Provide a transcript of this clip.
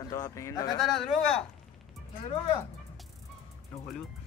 Están todos aprendiendo acá. Acá está la droga. La droga. No, boludo.